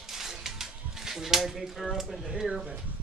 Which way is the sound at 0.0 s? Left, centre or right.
Centre.